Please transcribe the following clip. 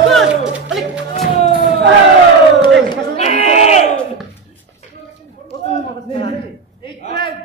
Balik.